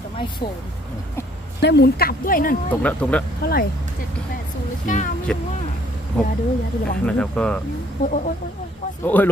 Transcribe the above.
จะไม่โฟม แล้วหมุนกลับด้วยนั่น ตกแล้วตกแล้ว เท่าไหร่ 780หรือ9ไม่รู้ว่า อย่าดูอย่าดูระวัง นะครับก็ โอ๊ยโอ๊ยโอ๊ยโอ๊ยโอ๊ย โอ้ย